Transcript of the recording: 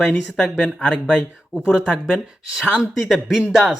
ভাই নিচে থাকবেন, আরেক ভাই উপরে থাকবেন, শান্তিতে বিন্দাস।